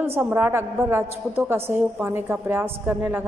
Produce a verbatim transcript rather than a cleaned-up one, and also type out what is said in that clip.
सम्राट अकबर राजपूतों का सहयोग पाने का प्रयास करने लगा।